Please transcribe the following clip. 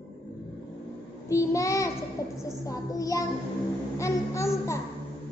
Bima sebab sesuatu yang an'amta.